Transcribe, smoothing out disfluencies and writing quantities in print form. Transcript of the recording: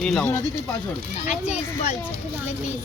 નથી કઈ પાછળ. આ ચીઝ બોલ છે એટલે.